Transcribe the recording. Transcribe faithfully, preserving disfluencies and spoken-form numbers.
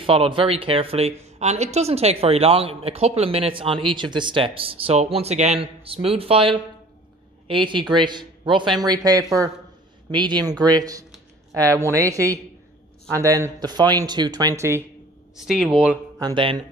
Followed very carefully, and it doesn't take very long, a couple of minutes on each of the steps. So once again, smooth file, eighty grit, rough emery paper, medium grit, uh, one eighty, and then the fine two twenty, steel wool, and then